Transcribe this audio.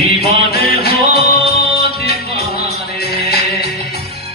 दीवाने हो दीवाने।